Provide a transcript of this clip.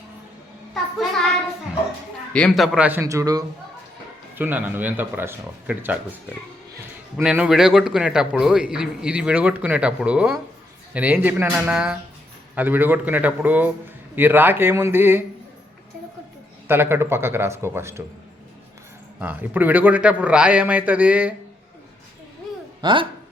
తప్పు సార్. ఏం తప్పు రాసిన చూడు. చూడన్నా, నువ్వేం తప్పు రాసినావు? ఒక్కటి చాకు. ఇప్పుడు నేను విడగొట్టుకునేటప్పుడు, ఇది విడగొట్టుకునేటప్పుడు నేను ఏం చెప్పినా నాన్న? అది విడగొట్టుకునేటప్పుడు ఈ రాకేముంది? తలకట్టు పక్కకు రాసుకో ఫస్ట్. ఇప్పుడు విడగొట్టేటప్పుడు రా ఏమవుతుంది?